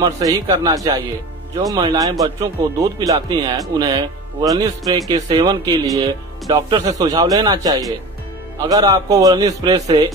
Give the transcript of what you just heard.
से ही करना चाहिए। जो महिलाएं बच्चों को दूध पिलाती हैं उन्हें वोलिनी स्प्रे के सेवन के लिए डॉक्टर से सुझाव लेना चाहिए। अगर आपको वोलिनी स्प्रे से